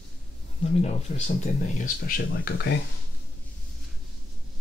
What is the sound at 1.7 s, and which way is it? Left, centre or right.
Speech, left.